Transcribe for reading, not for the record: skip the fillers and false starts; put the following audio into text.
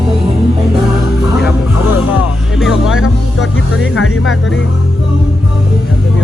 นี่ครับผม power ก็ AB 600ครับยอดฮิตตัวนี้ขายดีมากตัวนี้ ครับ AB.